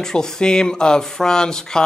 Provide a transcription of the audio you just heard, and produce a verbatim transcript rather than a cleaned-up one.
Central theme of Franz.